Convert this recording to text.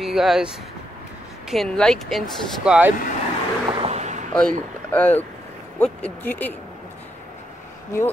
You guys can like and subscribe. What do you